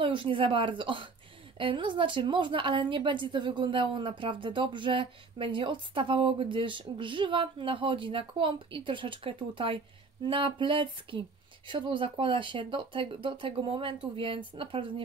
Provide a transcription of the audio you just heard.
No już nie za bardzo. No znaczy można, ale nie będzie to wyglądało naprawdę dobrze. Będzie odstawało, gdyż grzywa nachodzi na kłąb i troszeczkę tutaj na plecki. Siodło zakłada się do tego momentu, więc naprawdę nie.